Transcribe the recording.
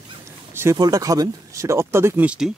সেই ফলটা খাবেন, সেটা অত্যাধিক মিষ্টি।